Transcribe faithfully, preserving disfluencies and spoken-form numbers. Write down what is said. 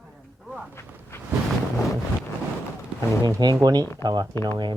อันนี้แห้งๆกว่านี้แต่ว่าพี่น้องเอ้ย